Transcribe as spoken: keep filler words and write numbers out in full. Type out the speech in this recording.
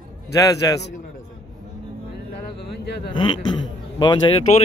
जायज़ जायज़ बवंजा ये टोरी।